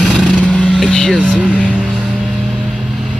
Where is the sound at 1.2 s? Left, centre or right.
Right.